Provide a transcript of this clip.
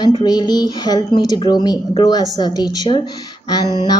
Really helped me to grow as a teacher, and now.